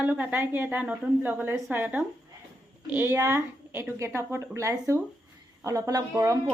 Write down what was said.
আপোনালোক আটাইকে এটা নতুন ব্লগলৈ স্বাগতম। এয়া এইটো গেটআপত ওলাইছোঁ, অলপ অলপ গৰম।